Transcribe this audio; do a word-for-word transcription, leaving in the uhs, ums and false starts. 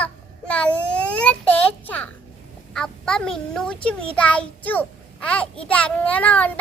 നല്ല ടേസ്റ്റാ. അപ്പ മിന്നൂച്ച് വിചാരിച്ചു, ഏ ഇതെങ്ങനെ.